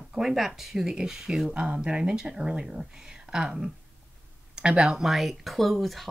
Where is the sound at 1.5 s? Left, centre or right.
Right.